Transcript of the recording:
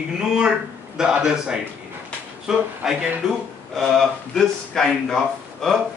Ignore the other side area. So I can do this kind of a